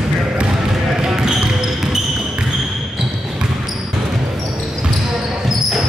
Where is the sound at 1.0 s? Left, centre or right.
Centre.